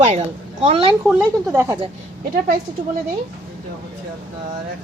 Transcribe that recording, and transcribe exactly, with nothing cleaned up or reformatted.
Viral, online খুললেই কিন্তু দেখা যায়। এটার প্রাইস একটু বলে দেই। এটা হচ্ছে আপনার।